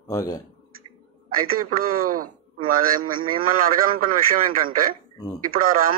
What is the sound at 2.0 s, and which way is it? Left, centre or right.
Speech, right.